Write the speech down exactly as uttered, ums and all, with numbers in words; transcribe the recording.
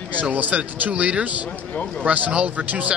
So we'll set it to two liters, press and hold for two seconds.